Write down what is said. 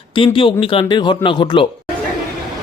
তিনটি অগ্নিকাণ্ডের ঘটনা ঘটল।